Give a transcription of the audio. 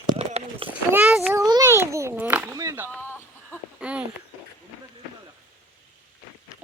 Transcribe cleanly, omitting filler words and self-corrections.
ഞാൻ സൂം ചെയ്തിരുന്നു. ആ.